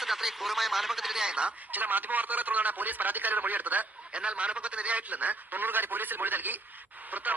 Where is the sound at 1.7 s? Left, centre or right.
Right.